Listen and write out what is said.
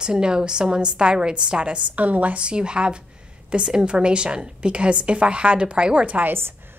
To know someone's thyroid status unless you have this information, because if I had to prioritize,